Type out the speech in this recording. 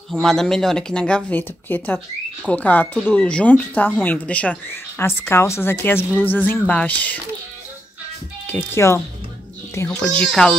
Arrumada melhor aqui na gaveta, porque tá colocar tudo junto tá ruim. Vou deixar as calças aqui, as blusas embaixo. Que aqui, ó, tem roupa de calor.